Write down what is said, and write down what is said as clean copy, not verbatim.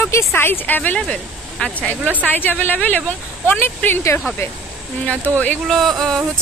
কি size available? আচ্ছা, এগুলো সাইজ অ্যাভেলেবেল এবং অনেক প্রিন্টের হবে। তো এগুলো হচ্ছে।